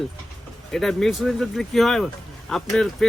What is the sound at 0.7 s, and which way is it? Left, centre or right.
Speech, centre.